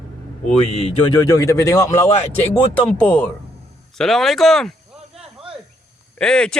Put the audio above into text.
Ui, jom jom jom kita pergi tengok melawat Cikgu Tempur. Assalamualaikum. Eh,